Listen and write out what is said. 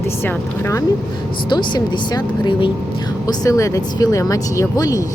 50 грамів 170 гривень. Оселедець філе матьє в олії.